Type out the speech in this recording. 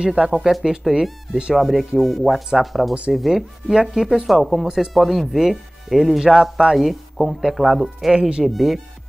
Digitar qualquer texto aí. Deixa eu abrir aqui o WhatsApp para você ver. E aqui, pessoal, como vocês podem ver, ele já está aí com o teclado RGB.